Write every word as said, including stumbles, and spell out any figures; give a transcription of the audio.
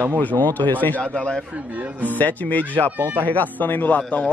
Tamo junto, recém. Rapaziada, lá é firmeza. Sete e meio de Japão, tá arregaçando aí no latão.